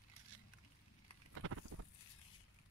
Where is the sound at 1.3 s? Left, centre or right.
Right.